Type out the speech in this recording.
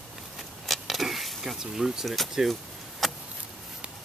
Got some roots in it too.